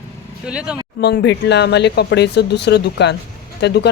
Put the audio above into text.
मग भेटलं आम्हाला कपडेचं दुसरं दुकान. त्या दुकान.